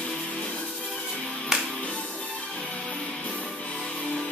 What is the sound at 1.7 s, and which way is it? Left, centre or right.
Music, left.